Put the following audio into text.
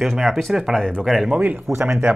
2 megapíxeles para desbloquear el móvil. Justamente